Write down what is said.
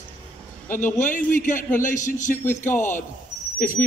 And the way we get relationship with God is we